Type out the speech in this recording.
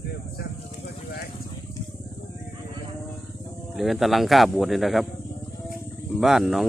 เรียนตะลังค่าบวชนี่นะครับ บ้านหนอง